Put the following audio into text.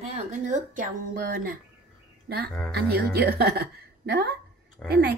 Thấy không, cái nước trong bên nè. Đó, anh hiểu chưa? Đó, cái này.